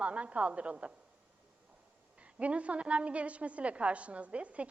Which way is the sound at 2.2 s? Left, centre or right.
Right.